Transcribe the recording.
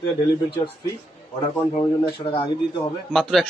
Delivery charge free, order কনফার্মের জন্য 100 টাকা আগে দিতে হবে। মাত্র।